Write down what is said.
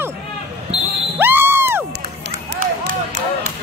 Woo!